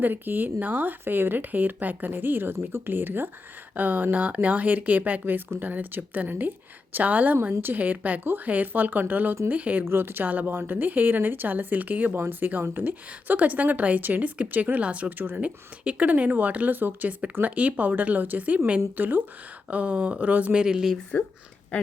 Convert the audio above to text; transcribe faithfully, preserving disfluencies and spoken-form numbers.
అందరికీ నా favourite hair pack అనేది ఈరోజు మీకు క్లియర్గా నా నా హెయిర్కి ఏ ప్యాక్ వేసుకుంటాను అనేది చెప్తానండి. చాలా మంచి hair pack, hair fall control అవుతుంది, హెయిర్ గ్రోత్ చాలా బాగుంటుంది, హెయిర్ అనేది చాలా సిల్కీగా బౌన్సీగా ఉంటుంది. సో ఖచ్చితంగా ట్రై చేయండి, స్కిప్ చేయకుండా లాస్ట్ వరకు చూడండి. ఇక్కడ నేను వాటర్లో సోక్ చేసి పెట్టుకున్న ఈ పౌడర్లో వచ్చేసి మెంతులు, రోజ్మేరీ లీవ్స్.